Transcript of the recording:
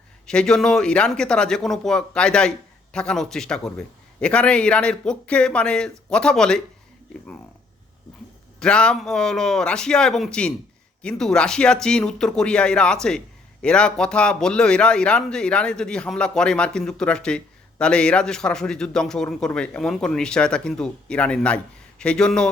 সেই জন্য ইরানকে তারা যে কোনো কায়দায় ঠেকানোর চেষ্টা করবে। এখানে ইরানের পক্ষে মানে কথা বলে ট্রাম্প হলো রাশিয়া এবং চীন, কিন্তু রাশিয়া, চীন, উত্তর কোরিয়া এরা আছে, এরা কথা বললেও এরা ইরানে যদি হামলা করে মার্কিন যুক্তরাষ্ট্রে, তাহলে এরা যে সরাসরি যুদ্ধে অংশগ্রহণ করবে এমন কোনো নিশ্চয়তা কিন্তু ইরানের নাই। সেই জন্য।